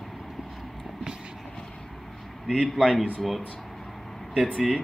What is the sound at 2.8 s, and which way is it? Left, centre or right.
Speech, centre.